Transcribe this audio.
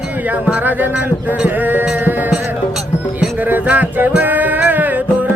या महाराजानंतर इंग्रजांचे.